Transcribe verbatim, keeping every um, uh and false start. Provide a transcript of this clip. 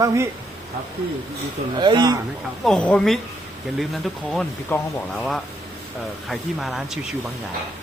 บ้างพี่ ครับพี่มีส่วนลด เอ้ย ค่าอาหารให้ครับ โอ้โหมิอย่าลืมนะทุกคน พี่ก้องเขาบอกแล้วว่าเออใครที่มาร้านชิวๆบางใหญ่